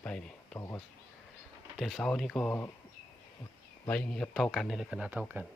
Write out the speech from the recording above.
ไปนี่ต่อก็ แต่เสานี่ก็ ไว้อย่างนี้ครับเท่ากันในขนาดเท่ากัน